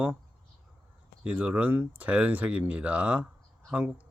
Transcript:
이 돌은 자연석입니다. 한국.